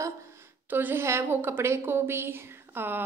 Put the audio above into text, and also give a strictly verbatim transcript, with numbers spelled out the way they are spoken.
तो जो है वो कपड़े को भी आ,